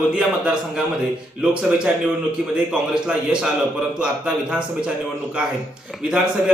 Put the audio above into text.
गोंदिया मतदारसंघामध्ये लोकसभेच्या निवडणुकीमध्ये काँग्रेसला यश आलं, परंतु आता विधानसभेच्या निवडणुका आहेत. विधानसभे.